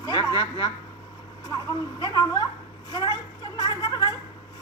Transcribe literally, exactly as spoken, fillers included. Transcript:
Dép dép dép. Lại còn dép nào nữa? Đây đây, chân lại dép ở đây.